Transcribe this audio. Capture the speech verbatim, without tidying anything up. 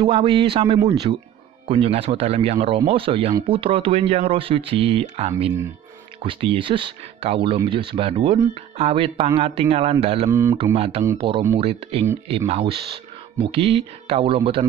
Suwawi sami munjuk. Kunjung asma dalem Yang Rama saha Yang Putra tuwin Yang Roh Suci. Amin. Gusti Yesus, kawula mujuk sembah nuwun awit pangatingalan dalem dumateng para murid ing Emmaus. Mugi kawula mboten.